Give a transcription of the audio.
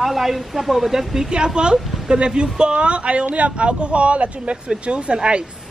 I'll allow you to step over. Just be careful, because if you fall, I only have alcohol that you mix with juice and ice.